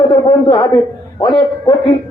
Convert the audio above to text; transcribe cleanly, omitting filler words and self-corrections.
আমাদের বন্ধু হাবিব অনেক কঠিন।